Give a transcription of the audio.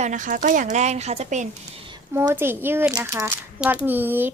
นะคะ ก็อย่างแรกนะคะจะเป็น โมจิยืดนะคะล็อตนี้